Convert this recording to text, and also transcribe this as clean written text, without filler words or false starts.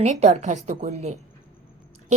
দরখাস্ত করলে।